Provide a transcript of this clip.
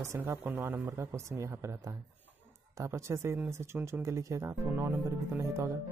Question का आपको 9 number का क्वेश्चन यहाँ पर रहता है। तो आप अच्छे से इनमें से चुन चुन के लिखिएगा, आपको 9 नंबर भी तो नहीं तो अगर।